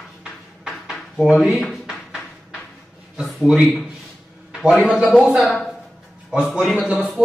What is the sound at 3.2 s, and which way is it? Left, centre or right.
Speech, centre.